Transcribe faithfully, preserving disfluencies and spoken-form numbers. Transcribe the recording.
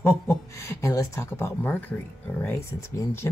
And let's talk about Mercury, all right? Since we're in Gemini.